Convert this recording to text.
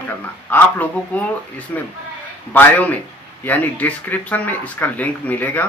करना। आप लोगों को इसमें बायो में यानी डिस्क्रिप्शन में इसका लिंक मिलेगा।